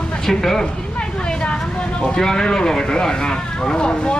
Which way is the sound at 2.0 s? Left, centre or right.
Centre.